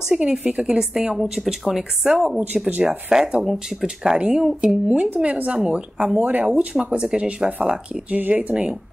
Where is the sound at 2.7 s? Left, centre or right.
Right.